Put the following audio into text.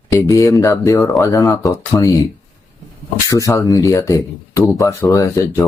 এই বিএমডাব্লিউর অজানা তথ্য নিয়ে সোশ্যাল মিডিয়াতে তোলপাড় শুরু হয়েছে।